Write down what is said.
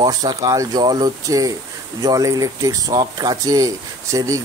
বর্ষাকাল, জল হচ্ছে, জলে ইলেকট্রিক শক আছে, সেদিক।